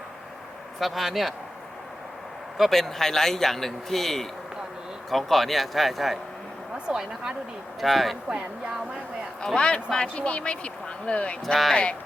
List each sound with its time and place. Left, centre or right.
0.8 s speech: centre
2.6 s a man's voice: centre
6.8 s a woman's voice: centre
7.8 s speech: centre
8.3 s a woman's voice: centre
9.6 s speech: centre
11.4 s speech: centre
11.7 s speech: left